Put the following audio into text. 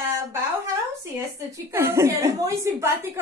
Bauhaus y este chico que era muy simpático.